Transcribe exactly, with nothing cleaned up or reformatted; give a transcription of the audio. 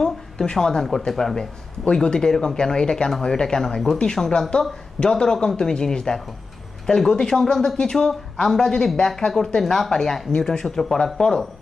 তুমি সমাধান করতে পারবে। ওই গতিটা এরকম কেন, এটা কেন হয়, ওটা কেন হয়, গতি সংক্রান্ত যত রকম তুমি জিনিস দেখো। তাহলে গতি সংক্রান্ত কিছু আমরা যদি ব্যাখ্যা করতে না পারি নিউটন সূত্র পড়ার পরও।